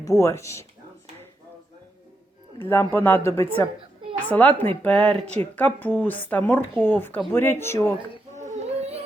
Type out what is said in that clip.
Борщ. Нам понадобиться салатний перчик, капуста, морковка, бурячок.